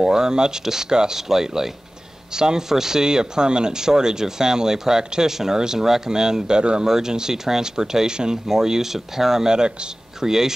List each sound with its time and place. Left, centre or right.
0.0 s speech: right
6.8 s speech: centre